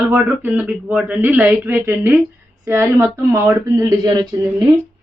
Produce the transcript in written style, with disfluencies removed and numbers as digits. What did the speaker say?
Border, కింద big border అండి. Light weight అండి. శారీ మొత్తం మామిడి పిందెల డిజైన్ వచ్చిందండి.